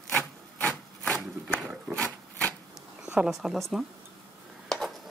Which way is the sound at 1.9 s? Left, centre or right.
Centre.